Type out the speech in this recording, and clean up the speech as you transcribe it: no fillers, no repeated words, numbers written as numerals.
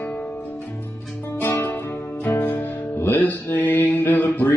Listening to the breeze.